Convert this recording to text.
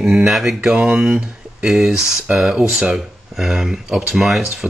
Navigon is also optimized for